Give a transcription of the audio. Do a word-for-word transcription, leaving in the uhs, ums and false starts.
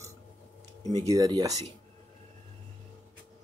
Y me quedaría así.